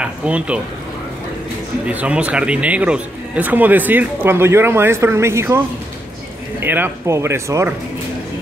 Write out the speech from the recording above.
Punto. Y somos jardinegros. Es como decir, cuando yo era maestro en México, era pobresor.